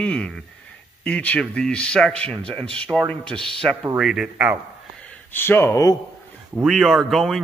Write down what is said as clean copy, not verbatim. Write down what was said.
Each of these sections and starting to separate it out. So we are going